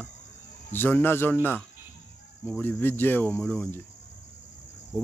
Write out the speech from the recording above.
Zonna zonna mu buli VJ omulungi.